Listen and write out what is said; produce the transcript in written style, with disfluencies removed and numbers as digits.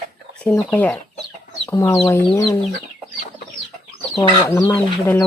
Sino kaya umaway niyan? Kawawa naman. Dalawa.